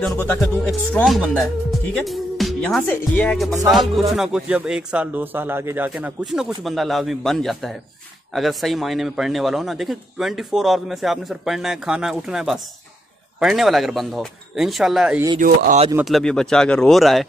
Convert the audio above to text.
उनको, ताकि तू एक स्ट्रॉन्ग बंदा है, ठीक है। यहाँ से ये है कि बंदा कुछ ना कुछ जब 1 साल 2 साल आगे जाके ना कुछ ना कुछ बंदा लाजमी बन जाता है, अगर सही मायने में पढ़ने वाला हो ना। देखिए 24 आवर्स में से आपने सिर्फ पढ़ना है, खाना है, उठना है, बस। पढ़ने वाला अगर बंदा हो तो इंशाल्लाह ये जो आज मतलब ये बच्चा अगर रो रहा है।